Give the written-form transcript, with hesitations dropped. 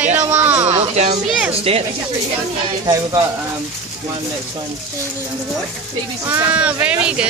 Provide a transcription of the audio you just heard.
嚟咯喎。 Walk down the steps. Okay, we've got one that's going. 哇，very good。